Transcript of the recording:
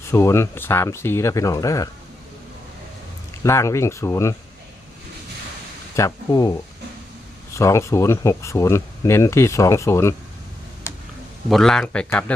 034แล้วพี่น้องเด้อ ล่างวิ่ง0จับคู่2060เน้นที่20บนล่างไปกลับเด้อ